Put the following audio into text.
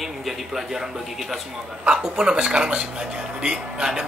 Menjadi pelajaran bagi kita semua, Kak. Aku pun sampai sekarang masih belajar. Jadi nggak ada.